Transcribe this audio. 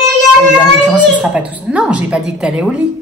Et en l'occurrence, il ne sera pas tout seul. Non, j'ai pas dit que t'allais au lit.